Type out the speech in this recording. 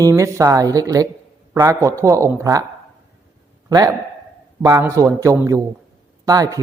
เม็ดทรายเล็กๆ ปรากฏทั่วองค์พระ และบางส่วนจมอยู่ใต้ผิว